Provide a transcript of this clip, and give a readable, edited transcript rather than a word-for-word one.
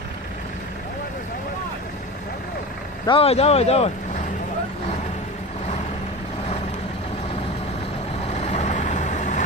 Давай, давай, давай.